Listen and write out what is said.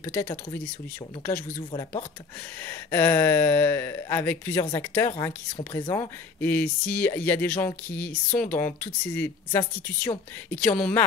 Peut-être à trouver des solutions. Donc là, je vous ouvre la porte avec plusieurs acteurs, hein, qui seront présents. Et s'il y a des gens qui sont dans toutes ces institutions et qui en ont marre,